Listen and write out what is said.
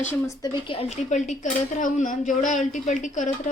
अशी मस्तपैकी अल्टीपल्टी करत राहू ना, जेवढा अल्टीपल्टी करत राहू.